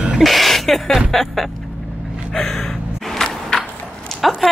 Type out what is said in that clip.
Okay.